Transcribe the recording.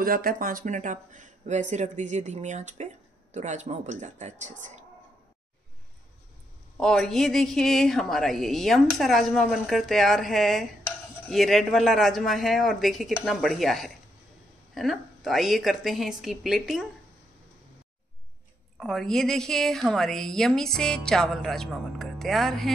हो जाता है। 5 मिनट आप वैसे रख दीजिए धीमी आंच पे, तो राजमा उबल जाता है अच्छे से। और ये देखिए हमारा ये यम सा राजमा बनकर तैयार है। ये रेड वाला राजमा है और देखिए कितना बढ़िया है, है ना। तो आइए करते हैं इसकी प्लेटिंग। और ये देखिए हमारे यमी से चावल राजमा बनकर तैयार हैं।